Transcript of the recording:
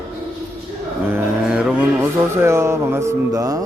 네, 여러분 어서 오세요. 반갑습니다.